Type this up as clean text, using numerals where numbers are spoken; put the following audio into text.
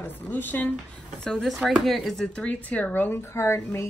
A solution. So this right here is the 3-tier rolling cart made.